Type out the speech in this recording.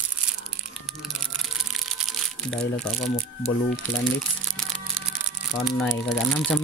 Đây là có con một Blue Planet. Con này có giá 500.